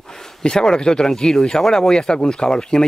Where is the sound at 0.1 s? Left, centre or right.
Centre.